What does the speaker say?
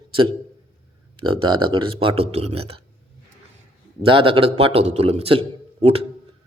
चल जाऊ, दादाकडेच पाठवतो तुला मी आता. दादाकडेच पाठवतो तुला मी. चल उठ.